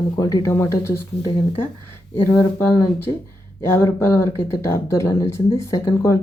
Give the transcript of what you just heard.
Quality టమాటా చూసుకుంటే కనుక 20 రూపాయల నుంచి 50 రూపాయల వరకు అయితే టాప్ ధరలో నిలిచింది. Second quality.